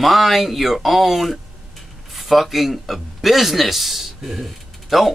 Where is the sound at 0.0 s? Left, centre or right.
Centre.